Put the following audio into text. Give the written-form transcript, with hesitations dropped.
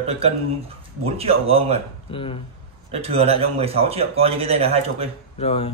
Tôi cân 4 triệu của ông rồi. Ừ. Tôi thừa lại cho ông 16 triệu, coi như cái dây là 20 đi. Rồi.